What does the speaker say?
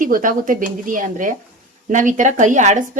ಗೊತ್ತಾಗುತ್ತೆ ಬೆಂದಿದೆಯಾ ಅಂದ್ರೆ, ನಾವ್ ಈ ತರ ಕೈ ಆಡಿಸ್ಬೇಕು.